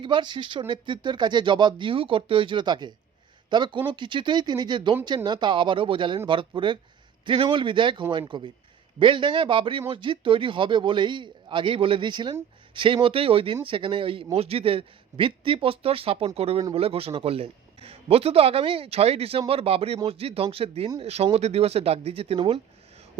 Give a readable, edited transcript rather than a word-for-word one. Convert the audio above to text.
একবার শীর্ষ নেতৃত্বের কাছে জবাবদিহিও করতে হয়েছিল তাকে। তবে কোনো কিছুতেই তিনি যে দমছেন না তা আবারও বোঝালেন ভরতপুরের তৃণমূল বিধায়ক হুমায়ুন কবির। বেলডাঙ্গায় বাবরি মসজিদ তৈরি হবে বলেই আগেই বলে দিয়েছিলেন, সেই মতোই ওই দিন সেখানে ওই মসজিদের ভিত্তিপ্রস্তর স্থাপন করবেন বলে ঘোষণা করলেন। বস্তুত আগামী 6ই ডিসেম্বর বাবরি মসজিদ ধ্বংসের দিন সংহতি দিবসের ডাক দিয়েছে তৃণমূল।